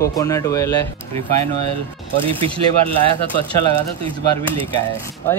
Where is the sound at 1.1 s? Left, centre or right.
Right.